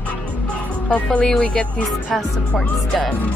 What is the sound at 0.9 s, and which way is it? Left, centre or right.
Speech, left.